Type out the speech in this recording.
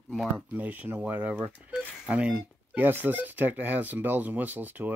more information or whatever. I mean, yes, this detector has some bells and whistles to